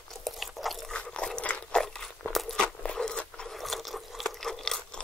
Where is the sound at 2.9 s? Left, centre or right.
Centre.